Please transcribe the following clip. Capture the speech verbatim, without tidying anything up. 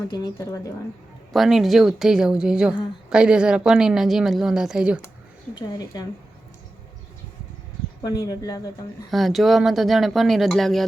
સુધી નહીં તરવા દેવાનું. પનીર જેવું જ થઈ જવું જોઈએ જો. હા. કાયદેસર પનીરના જેમ જ લોંદા થાય જો. જો આ રીતે આમ પનીર જ લાગે તમને. હા, જોવામાં તો જાણે પનીર જ લાગે.